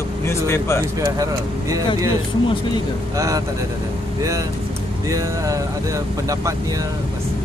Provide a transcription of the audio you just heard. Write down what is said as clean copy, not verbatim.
Newspaper. Newspaper Herald. Dia semua sekali ke? Ah, tak ada, tak ada. Dia ada pendapatnya.